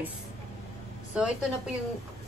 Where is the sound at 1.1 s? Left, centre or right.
Centre.